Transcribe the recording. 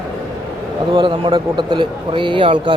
അതുപോലെ നമ്മുടെ കൂട്ടത്തിൽ കുറേ ആൾക്കാർ.